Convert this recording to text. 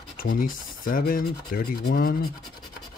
27, 31.